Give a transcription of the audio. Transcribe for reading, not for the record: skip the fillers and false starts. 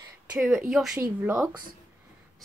To Yoshi Vlogs.